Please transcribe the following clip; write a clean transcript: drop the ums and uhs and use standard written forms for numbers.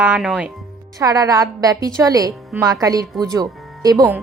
তা নয়, সারা রাত ব্যাপী চলে মা কালীর পুজো এবং।